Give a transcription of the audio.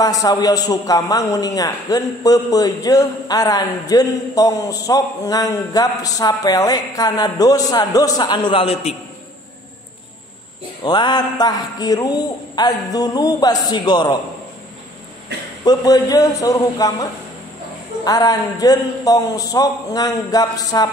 Sawios hukama nguningakeun pepeujeuh aranjeun tong sok nganggap sapele kana dosa-dosa anu laleutik. La tahkiru adz-dzunuba sigoro. Pepeujeuh saur hukama aranjeun tong sok nganggap.